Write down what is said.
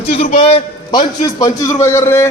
25 रुपये, 25, 25 रुपये कर रे.